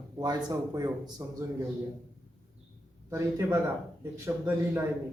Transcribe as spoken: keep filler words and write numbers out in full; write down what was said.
वायचा उपयोग समजून घेऊया. तर इथे बघा, एक शब्द लिहिला आहे मी.